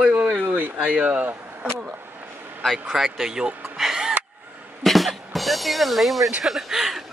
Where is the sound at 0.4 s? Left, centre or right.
Right.